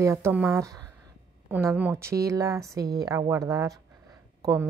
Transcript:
Voy a tomar unas mochilas y a guardar comida.